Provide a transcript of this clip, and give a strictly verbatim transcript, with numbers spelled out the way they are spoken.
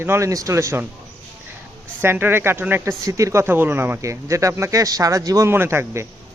নল ইনস্টলেশন সেন্টারে কাটানো একটা স্মৃতির কথা বলুন আমাকে, যেটা আপনাকে সারা জীবন মনে থাকবে।